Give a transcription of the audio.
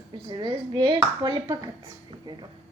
Sürprizimiz bir Polly Pocket figürü.